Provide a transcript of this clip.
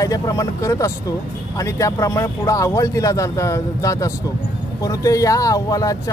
कायद्याप्रमाणे करत असतो आणि त्याप्रमाणे पुढं अहवाल दिला जात असतो, परंतु या अहवालाच्या.